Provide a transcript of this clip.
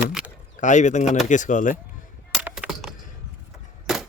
కాయ విధంగా నరికేసుకోవాలి.